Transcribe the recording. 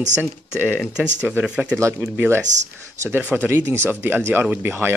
Intensity of the reflected light would be less. So therefore the readings of the LDR would be higher.